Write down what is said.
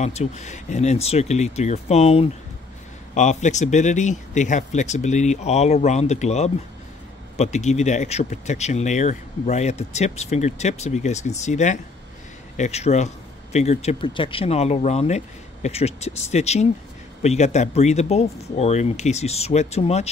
Onto and then circulate through your phone. Flexibility, they have flexibility all around the glove, but they give you that extra protection layer right at the tips, fingertips, if you guys can see that. Extra fingertip protection all around it, extra stitching, but you got that breathable, or in case you sweat too much.